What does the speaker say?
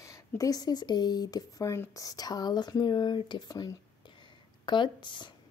This is a different style of mirror, different cuts.